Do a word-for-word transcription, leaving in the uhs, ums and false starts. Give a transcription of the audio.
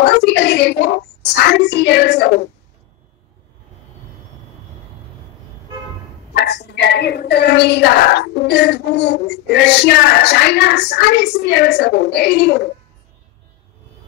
Geographically देखो, सारे सी level से अबव। उत्तर अमेरिका, उत्तर ध्रुव, रशिया, चाइना, सारे सी लेवल से अबव है कि नहीं बोलो?